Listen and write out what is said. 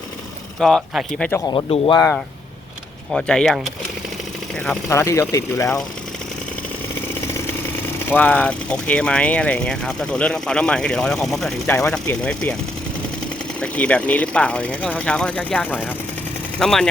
ก็ถ่ายคลิปให้เจ้าของรถดูว่า พอใจยัง นะครับสตาร์ทที่เดียวติดอยู่แล้ว ว่าโอเคไหมอะไรอย่างเงี้ยครับแต่ส่วนเรื่องกระเป๋าน้ำมันก็เดี๋ยวรอเจ้าของรถตัดสินใจว่าจะเปลี่ยนหรือไม่เปลี่ยน จะขี่แบบนี้หรือเปล่าอะไรเงี้ยก็เช้าๆก็ยากๆหน่อยครับ น้ำมัน